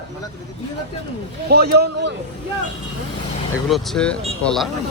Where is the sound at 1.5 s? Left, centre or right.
Right.